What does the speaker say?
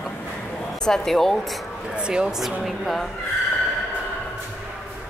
Is that the old swimming pool?